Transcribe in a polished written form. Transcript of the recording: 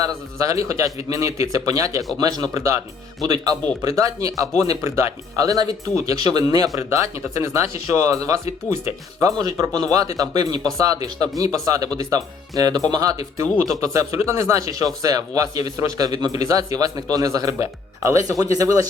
Зараз взагалі хочуть відмінити це поняття як обмежено придатні. Будуть або придатні, або непридатні. Але навіть тут, якщо ви не придатні, то це не значить, що вас відпустять. Вам можуть пропонувати там певні посади, штабні посади, або десь там допомагати в тилу. Тобто це абсолютно не значить, що все, у вас є відстрочка від мобілізації, вас ніхто не загребе. Але сьогодні з'явилася